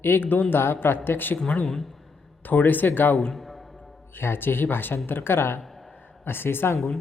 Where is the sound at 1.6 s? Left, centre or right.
Centre.